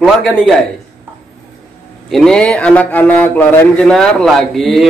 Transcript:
Keluarga nih guys. Ini anak-anak Loren Jenar lagi